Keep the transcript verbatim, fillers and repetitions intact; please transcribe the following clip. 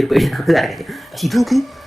പേടിയാണ്, അത് വേറെ കാര്യം. പക്ഷേ ഇത് നോക്ക്.